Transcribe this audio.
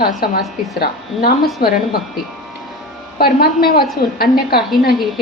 समास तिसरा, नामस्मरण भक्ती. परमात्म्या वाचून अन्य काही नाही.